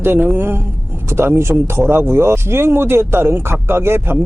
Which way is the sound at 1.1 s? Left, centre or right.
Right.